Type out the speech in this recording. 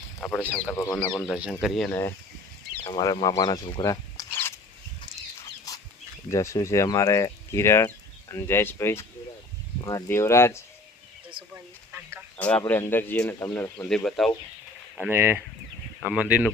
આપણે શંકર ભગવાનના પણ દર્શન કરીએ. અને અમારા મામાના છોકરા જસુ છે, અમારે કિરણ અને જયેશભાઈ, અમારા દેવરાજ. હવે આપણે અંદર જઈએ અને તમને મંદિર બતાવું અને આ મંદિરનું.